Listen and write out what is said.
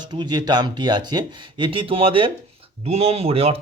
2 যে টার্মটি আছে, এটি তোমাদের 2 নম্বরে।